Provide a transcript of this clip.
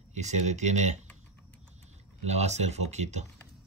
Y se detiene la base del foquito.